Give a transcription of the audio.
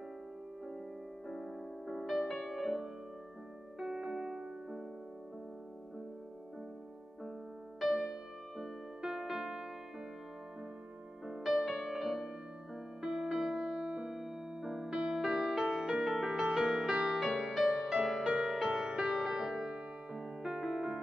(no speech)